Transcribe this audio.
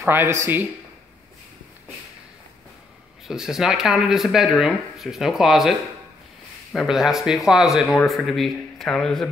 Privacy. So this is not counted as a bedroom, so there's no closet. Remember, there has to be a closet in order for it to be counted as a